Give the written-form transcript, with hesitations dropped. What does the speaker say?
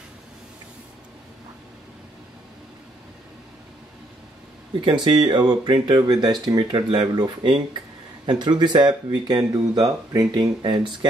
You can see our printer with the estimated level of ink, and through this app we can do the printing and scanning.